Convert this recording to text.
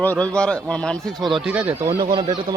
রবিবার মানে মানসিক শোধ হয়, ঠিক আছে? তো অন্য কোনো ডেটে তোমরা।